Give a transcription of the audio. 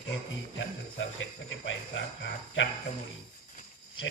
เทศที่ฉะเชิงเทราเสร็จก็จะไปสาขาจันทบุรี